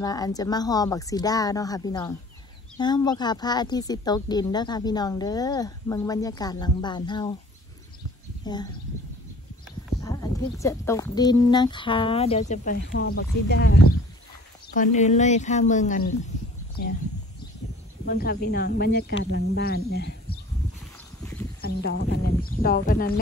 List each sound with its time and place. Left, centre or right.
0.0 s speech: centre
10.6 s speech: centre
16.8 s speech: left
18.0 s speech: left
21.5 s speech: left